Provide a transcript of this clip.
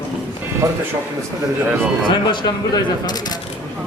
Harita şampiyonasında derece Sayın Başkanım, buradayız efendim.